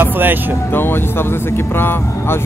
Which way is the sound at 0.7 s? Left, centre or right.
Left.